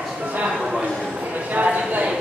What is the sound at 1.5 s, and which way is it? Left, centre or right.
Clip-clop, right.